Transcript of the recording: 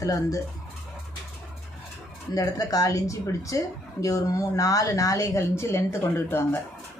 வந்து இந்த இடத்துல 1/4 இன்ச்சு பிடிச்சி இங்கே ஒரு 4 4.25 இன்ச்சு லென்த்து கொண்டுகிட்டு வாங்க.